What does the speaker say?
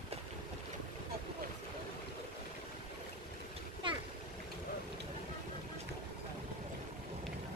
At the West End.